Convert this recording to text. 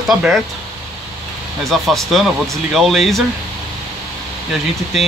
Tá aberta, mas afastando, eu vou desligar o laser. E a gente tem